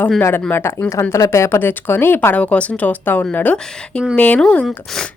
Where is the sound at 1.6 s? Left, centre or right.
Left.